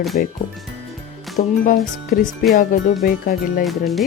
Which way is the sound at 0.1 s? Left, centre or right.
Left.